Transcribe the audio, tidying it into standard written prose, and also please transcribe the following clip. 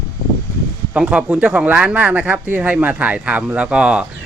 ต้องขอบคุณเจ้าของร้านมากนะครับ ที่ให้มาถ่ายทำแล้วก็